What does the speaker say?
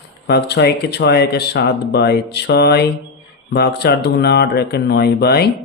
ভাগ 6 একে 6 একে 7/6, ভাগ 4 দুগুণে 8 একে 9 বাই।